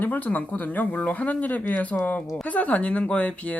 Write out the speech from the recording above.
벌진 않거든요. 물론 하는 일에 비해서 뭐 회사 다니는 거에 비해.